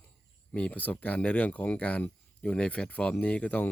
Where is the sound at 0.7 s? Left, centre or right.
Left.